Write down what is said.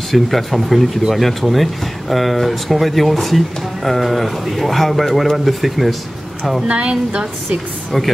C'est une plateforme connue qui devrait bien tourner. Ce qu'on va dire aussi, what about the thickness? How? 9.6. Ok.